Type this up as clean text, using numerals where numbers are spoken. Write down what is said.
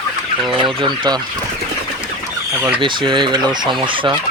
তো ওজনটা আবার বেশি হয়ে গেলেও সমস্যা।